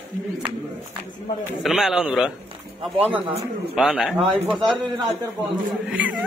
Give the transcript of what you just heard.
Cinema ఎలా ఉంది bro? బాగుందన్న. బాగుందా? ఇంకోసారి చూసినా ఆశ్చర్యపోవాలి.